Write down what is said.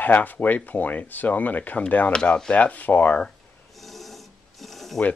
Halfway point, so I'm going to come down about that far with